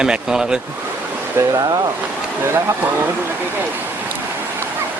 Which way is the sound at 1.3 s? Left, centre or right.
Right.